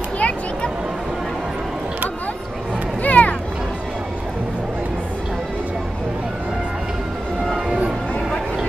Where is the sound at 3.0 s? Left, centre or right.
Left.